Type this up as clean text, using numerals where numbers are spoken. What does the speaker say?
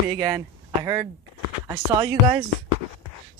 Me again. I saw you guys.